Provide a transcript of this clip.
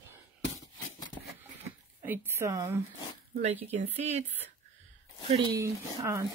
It's like you can see, it's pretty.